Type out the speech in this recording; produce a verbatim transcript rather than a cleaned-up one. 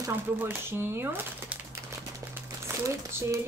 Então, pro roxinho, Sweet Chili.